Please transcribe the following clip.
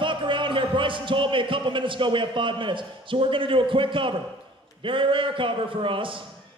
Fuck around here. Bryson told me a couple minutes ago we have 5 minutes. So we're going to do a quick cover. Very rare cover for us.